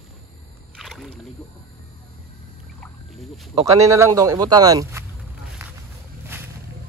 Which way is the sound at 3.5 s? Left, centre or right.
Centre.